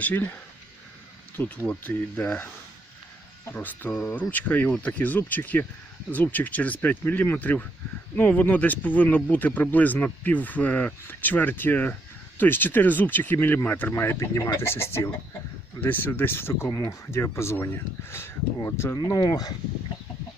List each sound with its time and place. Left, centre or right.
0.0 s speech: left
1.4 s speech: left
3.5 s speech: centre
16.6 s speech: left
17.1 s speech: left
19.0 s speech: left